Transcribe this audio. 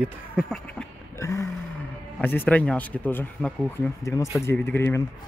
А здесь тройняшки тоже на кухню. 99 гривен.